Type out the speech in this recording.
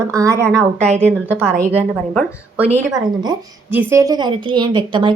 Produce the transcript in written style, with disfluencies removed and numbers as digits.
ആരാണ് ഔട്ടായത് എന്നുള്ളത് പറയുക എന്ന് പറയുമ്പോൾ ഒനിയിൽ പറയുന്നുണ്ട്, ജിസേലിന്റെ കാര്യത്തിൽ ഞാൻ വ്യക്തമായി